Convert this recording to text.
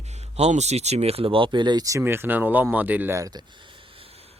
Hamısı içi mexli, bax belə içi mexlə olan modellərdir.